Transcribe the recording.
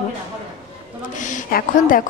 এখন দেখো।